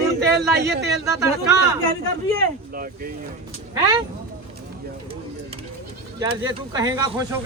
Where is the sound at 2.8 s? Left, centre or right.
Right.